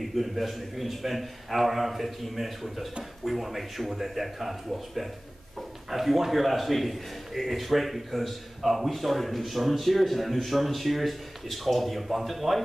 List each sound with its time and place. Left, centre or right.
0.0 s a man's voice: centre